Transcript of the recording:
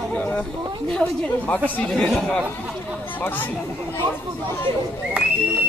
Maxi dvě nahrávky. Maxi.